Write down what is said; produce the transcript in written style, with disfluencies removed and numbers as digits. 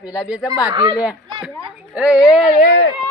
પેલા બે ચમ બાકી લે? એ એ એ.